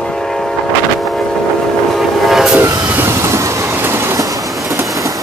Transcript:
(no speech)